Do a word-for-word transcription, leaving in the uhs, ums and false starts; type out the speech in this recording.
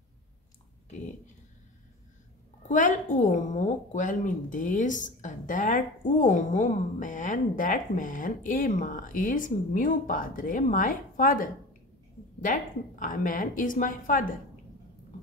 Okay. Quel uomo, quel mean this, uh, that uomo, man, that man, e ma is mio padre, my father. That man is my father.